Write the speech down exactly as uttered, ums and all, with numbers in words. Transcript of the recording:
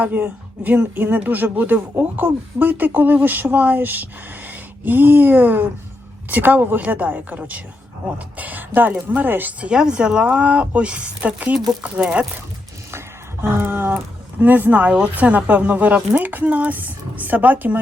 Він і не дуже буде в око бити, коли вишиваєш. І цікаво виглядає, коротше. От. Далі в мережці я взяла ось такий буклет. Не знаю, оце, напевно, виробник в нас. Собаки.